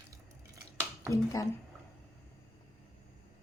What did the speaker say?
กินกัน